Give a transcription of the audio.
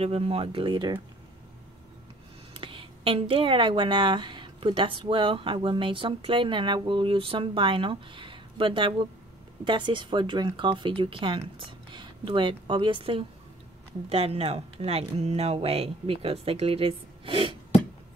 Bit more glitter. And there I wanna put as well, I will make some clay and I will use some vinyl, but that is for drink coffee. You can't do it, obviously. That no, like no way, because the glitter is.